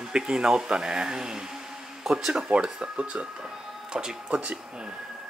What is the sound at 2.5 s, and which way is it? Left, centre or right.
Speech, right.